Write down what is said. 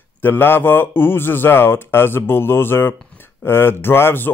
The lava oozes out as the bulldozer drives